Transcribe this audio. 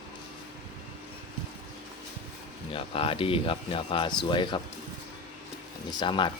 เนื้อผ้าดีครับเนื้อผ้าสวยครับ อันนี้สามารถ